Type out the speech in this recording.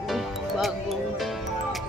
Bagong.